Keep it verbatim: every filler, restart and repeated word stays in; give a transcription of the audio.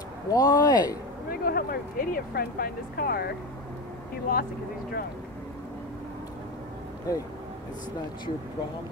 Why? I'm gonna go help my idiot friend find his car. He lost it because he's drunk. Hey, it's not your problem.